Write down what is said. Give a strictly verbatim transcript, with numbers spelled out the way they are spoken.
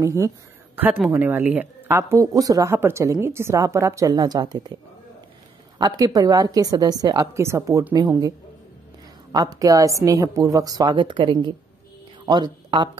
में ही खत्म होने वाली है। आप उस राह पर चलेंगे जिस राह पर आप चलना चाहते थे। आपके परिवार के सदस्य आपके सपोर्ट में होंगे, आपका स्नेहपूर्वक स्वागत करेंगे और आपका।